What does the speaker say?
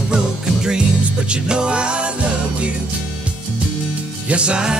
Broken dreams, but you know I love you. Yes, I.